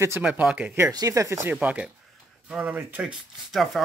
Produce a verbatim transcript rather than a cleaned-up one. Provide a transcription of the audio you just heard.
Fits in my pocket. Here, see if that fits in your pocket. Oh, let me take stuff out.